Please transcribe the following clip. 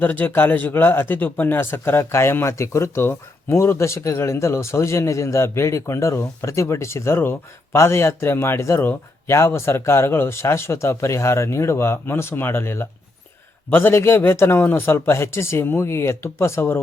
ದರ್ಜೆ ಕಾಲೇಜುಗಳ ಅತಿಥಿ ಉಪನ್ಯಾಸಕರ ಕಾಯಮಾತಿ ಕುರಿತು 3 ದಶಕಗಳಿಂದಲೂ ಸೌಜನ್ಯದಿಂದ ಬೇಡಿಕೊಂಡರೂ, ಪ್ರತಿಭಟಿಸಿದರೂ, ಪಾದಯಾತ್ರೆ ಮಾಡಿದರೂ ಯಾವ ಸರ್ಕಾರಗಳು ಶಾಶ್ವತ ಪರಿಹಾರ ನೀಡುವ ಮನಸ್ಸು ಮಾಡಲಿಲ್ಲ. ಬದಲಿಗೆ ವೇತನವನ್ನು ಸ್ವಲ್ಪ ಹೆಚ್ಚಿಸಿ ಮೂಗಿಗೆ ತುಪ್ಪ ಸವರುವ.